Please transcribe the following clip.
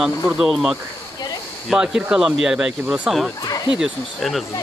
Burada olmak, bakir kalan bir yer belki burası ama Evet. Ne diyorsunuz? En azından.